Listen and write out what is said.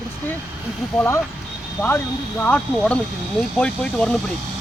பிடிச்சிட்டு இப்படி போகலாம். பாடி வந்து இப்படி ஆட்டணும், உடம்பு இப்படி போயிட்டு போயிட்டு வரணும் இப்படி.